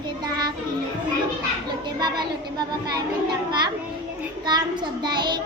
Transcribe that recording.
10 kilo कुलूप. लोटे बाबा, लोटे बाबा, काय करता काम? काम शब्दा एक.